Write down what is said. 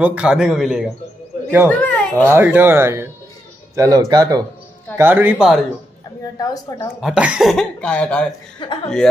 वो खाने को मिलेगा। क्यों? हाँ वीडियो बनाएंगे। चलो काटो, काटो नहीं पा रही हो। अभी हटाओ इसको, हटाओ। हटाए क्या हटाए? ये।